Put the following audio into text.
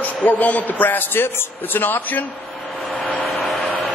Or one with the brass tips. It's an option.